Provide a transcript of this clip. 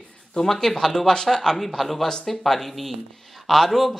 তোমাকে ভালোবাসা আমি ভালোবাসতে পারিনি। আরও।